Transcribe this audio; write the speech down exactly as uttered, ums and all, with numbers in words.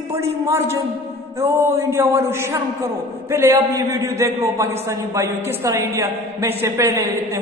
बड़ी मार्जिन। ओ इंडिया वालों, शर्म करो। पहले आप ये वीडियो देख लो पाकिस्तानी भाइयों, किस तरह इंडिया मैच से पहले इतने।